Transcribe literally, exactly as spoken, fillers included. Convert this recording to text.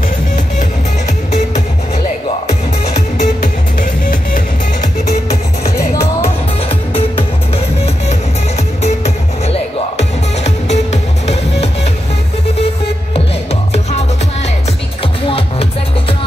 Lego. Lego. Lego. Lego. Feel how the planets become one. Protect the ground.